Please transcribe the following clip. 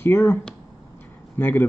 Here, negative.